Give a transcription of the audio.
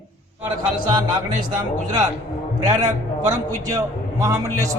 ખાલસા નાગણેશ ધામ ગુજરાત પ્રેરક પરમ પૂજ્ય મહામંડલેશ્વર.